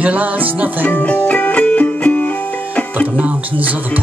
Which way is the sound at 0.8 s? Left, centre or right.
Left.